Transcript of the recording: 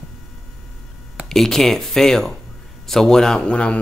It can't fail. So when I'm